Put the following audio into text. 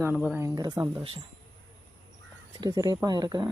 കാണുമ്പോൾ ഭയങ്കര സന്തോഷം. ചെറിയ ചെറിയ പയറൊക്കെ.